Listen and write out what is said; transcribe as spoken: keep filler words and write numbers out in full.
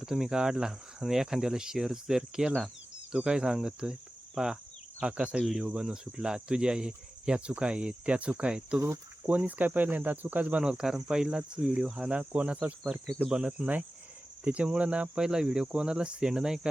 तुम्ही काढला आणि एखाद्याला शेअर जर केला, तो काय सांगतोय, पा हा कसा व्हिडिओ बनवू सुटला, तुझ्या हे ह्या चुका आहेत, त्या चुका आहेत. तो कोणीच काय पहिल्यांदा चुकाच बनवत, कारण पहिलाच व्हिडिओ हा ना कोणाचाच परफेक्ट बनत नाही. त्याच्यामुळं ना पहिला व्हिडिओ कोणाला सेंड नाही.